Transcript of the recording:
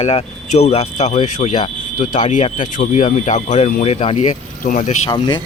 চৌরাস্তা হয়ে সোজা। তো তারই একটা ছবি আমি ডাকঘরের মোড়ে দাঁড়িয়ে তোমাদের সামনে।